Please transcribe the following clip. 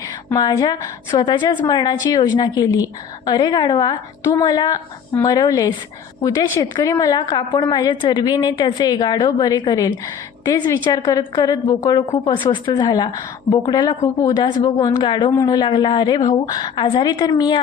माझ्या स्वतःच्याच मरणाची योजना केली. अरे गाढवा, तू मला मरवलेस. उद्या शेतकरी मला कापून माझ्या चरबीने त्याचे गाढव बरे करेल. तेच विचार करत करत बोकड खूप अस्वस्थ झाला. बोकड्याला खूप उदास बघून गाढव म्हणू लागला, अरे भाऊ, आजारी तर मी.